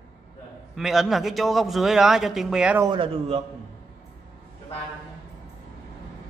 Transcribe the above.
Mày ấn ở cái chỗ góc dưới đó cho tiếng bé thôi là được. Cho ba.